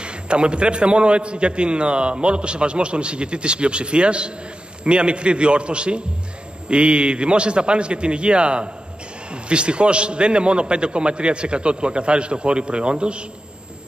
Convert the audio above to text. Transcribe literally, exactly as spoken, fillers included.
Θα μου επιτρέψετε μόνο, έτσι, για την, μόνο το σεβασμό στον εισηγητή της πλειοψηφίας, μία μικρή διόρθωση. Οι δημόσιες δαπάνες για την υγεία δυστυχώς δεν είναι μόνο πέντε κόμμα τρία τοις εκατό του ακαθάριστου εγχώριου προϊόντος.